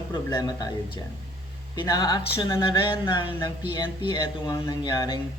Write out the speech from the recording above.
Problema tayo dyan. Pinaka-action na rin ng PNP ito ang nangyaring.